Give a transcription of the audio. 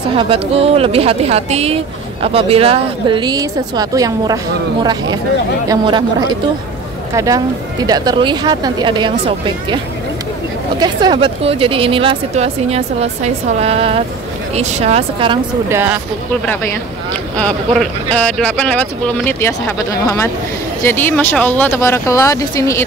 Sahabatku lebih hati-hati apabila beli sesuatu yang murah-murah ya. Yang murah-murah itu kadang tidak terlihat, nanti ada yang sobek ya. Oke sahabatku, jadi inilah situasinya selesai sholat Isya. Sekarang sudah pukul berapa ya? Pukul 8 lewat 10 menit ya sahabat Umi Muhammad. Jadi Masya Allah, tabarakallah, di sini.